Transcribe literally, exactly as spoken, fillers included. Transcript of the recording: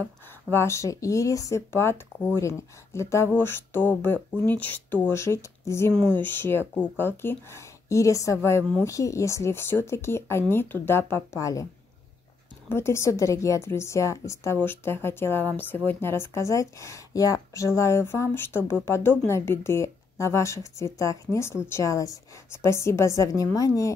Ваши ирисы под корень, для того, чтобы уничтожить зимующие куколки ирисовой мухи, если все-таки они туда попали. Вот и все, дорогие друзья, из того, что я хотела вам сегодня рассказать. Я желаю вам, чтобы подобной беды на ваших цветах не случалось. Спасибо за внимание.